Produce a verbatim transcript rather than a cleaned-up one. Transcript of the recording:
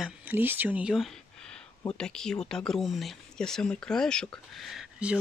Листья у нее вот такие вот огромные. Я самый краешек взяла.